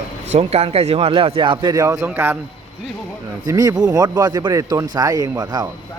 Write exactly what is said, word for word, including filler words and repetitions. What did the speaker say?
สงกรานต์ใกล้สิฮอดแล้วสิอาบเทื่อเดียวสงกรานต์ เออสิมีผู้หดบ่สิบ่ได้ตนสาเองบ่เท่า